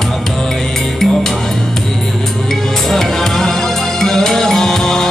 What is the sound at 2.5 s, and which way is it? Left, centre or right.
Music, centre.